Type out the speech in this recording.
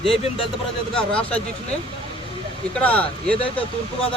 జై భీమ్ దళిత ప్రజావేదిక రాష్ట్ర అధ్యక్షుని. ఇక్కడ ఏదైతే తూర్పుగోదావరి